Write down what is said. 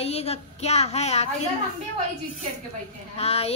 क्या है आखिर। इधर हम भी वही चीज खेद के बैठे हैं। हाँ।